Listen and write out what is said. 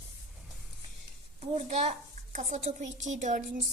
Burada Kafa Topu 2 4.